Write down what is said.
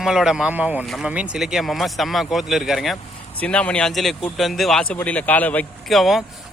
நம்மளோட மாமாவும் நம்ம மீன்ஸ் இலக்கிய மாமா செம்ம கோவத்தில் இருக்காருங்க. சிந்தாமணி அஞ்சலியை கூப்பிட்டு வந்து வாசப்படியில் காலை வைக்கவும்.